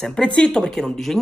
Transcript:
Sempre zitto perché non dice